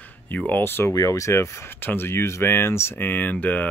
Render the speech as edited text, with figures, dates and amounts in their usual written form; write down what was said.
We always have tons of used vans and